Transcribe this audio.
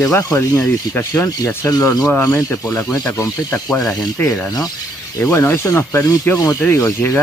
Debajo de la línea de edificación y hacerlo nuevamente por la cuneta completa, cuadras enteras, ¿no? Bueno, eso nos permitió, como te digo, llegar.